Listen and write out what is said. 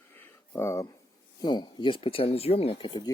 Ну, є спеціальні зйомники, тоді.